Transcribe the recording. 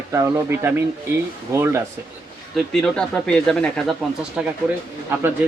একটা হলো vitamin E gold আছে। তো এই তিনোটা আপনারা পেয়ে যাবেন 1050 টাকা করে। আপনার যে